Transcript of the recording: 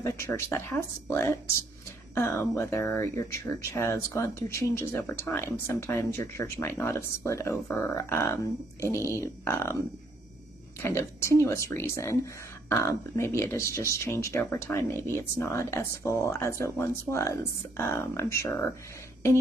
A church that has split, whether your church has gone through changes over time. Sometimes your church might not have split over any kind of tenuous reason, but maybe it has just changed over time. Maybe it's not as full as it once was. I'm sure any